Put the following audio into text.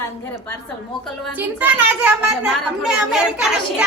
ઘરે પાર્સલ મોકલવાનું છે. ચિંતન આજે એટલે મારે અમને થોડુંક અમેરિકાના.